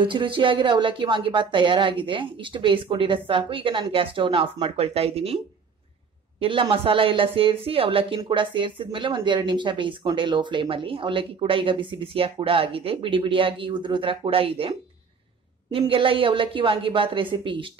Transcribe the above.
ರುಚಿ ರುಚಿಯಾಗಿರೋ ಅವಲಕ್ಕಿ ವಾಂಗಿಬಾತ್ ತಯಾರಾಗಿದೆ. ಇಷ್ಟು ಬೇಯಿಸ್ಕೊಂಡಿರೋ ಸಾಕು. ಈಗ ನಾನು ಗ್ಯಾಸ್ ಸ್ಟವ್ನ ಆಫ್ ಮಾಡ್ಕೊಳ್ತಾ ಇದ್ದೀನಿ. ಎಲ್ಲ ಮಸಾಲ ಎಲ್ಲ ಸೇರಿಸಿ ಅವಲಕ್ಕಿನ ಕೂಡ ಸೇರಿಸಿದ್ಮೇಲೆ ಒಂದೆರಡು ನಿಮಿಷ ಬೇಯಿಸ್ಕೊಂಡೆ ಲೋ ಫ್ಲೇಮಲ್ಲಿ. ಅವಲಕ್ಕಿ ಕೂಡ ಈಗ ಬಿಸಿ ಬಿಸಿಯಾಗಿ ಕೂಡ ಆಗಿದೆ, ಬಿಡಿ ಬಿಡಿಯಾಗಿ ಉದುರುದ್ರ ಕೂಡ ಇದೆ. ನಿಮಗೆಲ್ಲ ಈ ಅವಲಕ್ಕಿ ವಾಂಗಿಬಾತ್ ರೆಸಿಪಿ ಇಷ್ಟ.